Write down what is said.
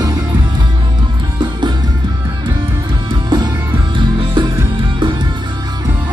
(no speech)